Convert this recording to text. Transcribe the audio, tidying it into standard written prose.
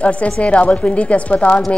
अरसे से रावलपिंडी के अस्पताल में।